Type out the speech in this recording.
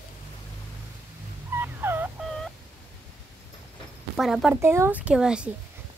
Para parte 2, que va así.